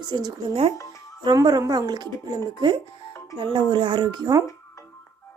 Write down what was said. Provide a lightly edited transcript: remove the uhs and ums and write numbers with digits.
செஞ்சு கொடுங்க. ரொம்ப ரொம்ப அவங்களுக்கு இடுப்பெலும்புக்கு நல்ல ஒரு ஆரோக்கியம்.